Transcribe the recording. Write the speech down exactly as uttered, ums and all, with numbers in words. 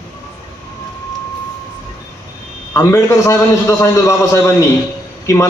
आंबेडकर साहेबांनी सुद्धा सांगितलं, बाबासाहेबांनी, की मला.